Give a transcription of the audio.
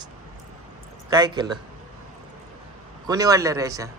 काय केलं? कोणी वाढल्या रे अशा?